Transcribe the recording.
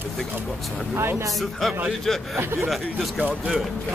And think I've got time to answer that. You know, you just can't do it.